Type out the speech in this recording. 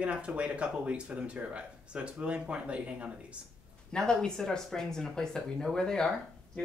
You're gonna have to wait a couple weeks for them to arrive, so it's really important that you hang on to these. Now that we set our springs in a place that we know where they are, you're